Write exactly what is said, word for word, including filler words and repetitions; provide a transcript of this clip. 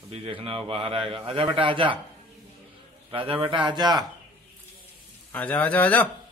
अभी देखना वो बाहर आएगा। आजा बेटा आजा, राजा बेटा आजा, आजा आजा आजा।